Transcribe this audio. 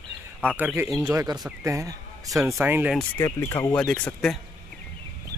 आकर के एंजॉय कर सकते हैं। सनशाइन लैंडस्केप लिखा हुआ देख सकते हैं।